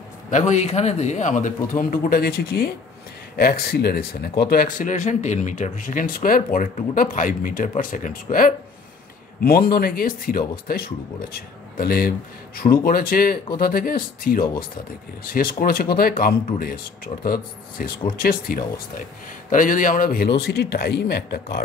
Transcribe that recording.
দেখো, এইখানেতে আমাদের প্রথম টুকুটা গেছে কি অ্যাক্সিলারেশনে। কত acceleration? 10 metre per second square. পরের টুকুটা 5 metre per second square. মন্দনে গিয়ে স্থির অবস্থায় শুরু করেছে। তাহলে শুরু করেছে কোথা থেকে? স্থির অবস্থা থেকে। শেষ করেছে কোথায়? Come to rest, অর্থাৎ শেষ করছে স্থির অবস্থায়। তাহলে যদি আমরা ভেলোসিটি টাইম একটা কার্ভ।